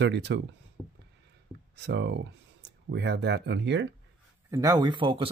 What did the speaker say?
32. So we have that on here. And now we focus